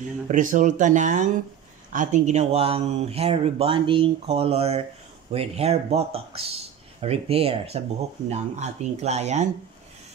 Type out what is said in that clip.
Resulta ng ating ginawang hair rebonding color with hair botox repair sa buhok ng ating client.